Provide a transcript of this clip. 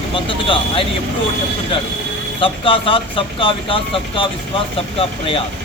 మద్దతుగా ఆయన ఎప్పుడూ ఒకటి చెప్తుంటాడు, సబ్కా సాత్ సబ్కా వికాస్ సబ్కా విశ్వాస్ సబ్కా ప్రయాస్.